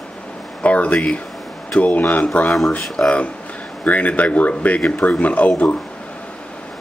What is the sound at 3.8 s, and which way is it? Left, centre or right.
Speech, left.